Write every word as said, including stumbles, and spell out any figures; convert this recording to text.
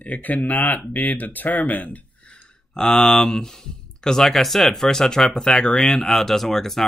It cannot be determined. Um, because like I said, first I tried Pythagorean. Oh, it doesn't work. It's not.